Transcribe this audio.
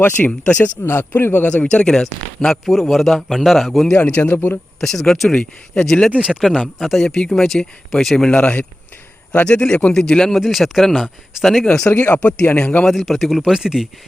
वाशिम तसेच नागपूर विभागाचा विचार केल्यास नागपूर, वर्धा, भंडारा, गोंदिया आणि चंद्रपूर तसेच गडचिरोली या जिल्ह्यातील शेतकऱ्यांना आता या पीक विम्याचे पैसे मिळणार आहेत. राज्यातील 29 जिल्ह्यांमधील शेतकऱ्यांना स्थानिक नैसर्गिक आपत्ती आणि हंगामातील प्रतिकूल परिस्थिती.